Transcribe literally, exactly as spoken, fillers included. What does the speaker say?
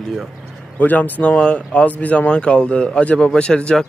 Hocam sınava az bir zaman kaldı. Acaba başaracak